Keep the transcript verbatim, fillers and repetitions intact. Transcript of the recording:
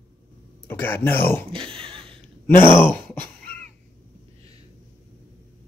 Oh God, no. No.